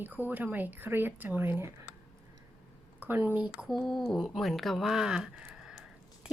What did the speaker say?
คู่ทำไมเครียดจังเลยเนี่ย คนมีคู่เหมือนกับว่า